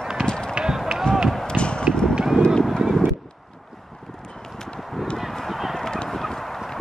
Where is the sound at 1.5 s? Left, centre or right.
Left.